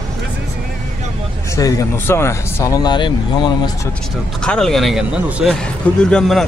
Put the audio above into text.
O'zimiz minib yurgan mashina. Ishlaydigan do'stlar, mana salonlari ham yomon emas, cho'tki turibdi. Qaralgan ekanda do'stlar. Ko'p yurgan bilan.